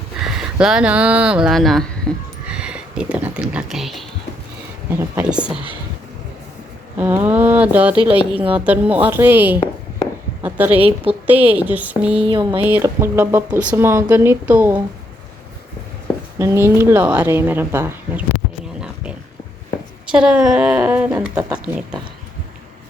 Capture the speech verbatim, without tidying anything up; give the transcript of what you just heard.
Wala na, wala na. Dito natin lagay. Meron pa isa. Ah, Daryl, ay ingatan mo, are. At are ay puti. Diyos mio, mahirap maglaba po sa mga ganito. Naninilaw. Are, meron pa. Meron pa tayong hanapin. Charan! Ang tatak nito.